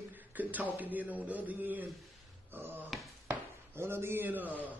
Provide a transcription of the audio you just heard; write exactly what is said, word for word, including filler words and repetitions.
Couldn't talk, and then on the other end, uh, on the other end, uh.